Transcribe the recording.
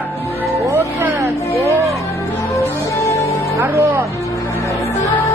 Вот так, вот. Хорош.